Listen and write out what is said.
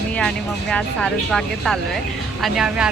मी आणि मम्मी आज सारसबागेत आलो आहे आणि आम्ही.